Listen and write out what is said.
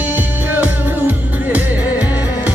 겨울에.